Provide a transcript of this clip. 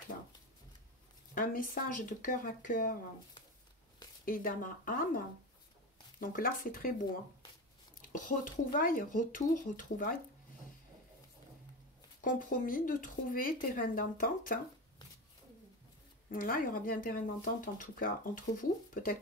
Un message de cœur à cœur et d'âme à âme. Donc là, c'est très beau, hein. Retrouvailles, retour, retrouvailles. Compromis de trouver terrain d'entente. Là, il y aura bien un terrain d'entente, en tout cas, entre vous. Peut-être.